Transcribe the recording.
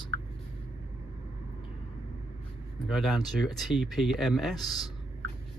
We go down to TPMS.